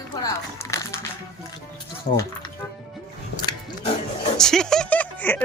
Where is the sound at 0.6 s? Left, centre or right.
Centre.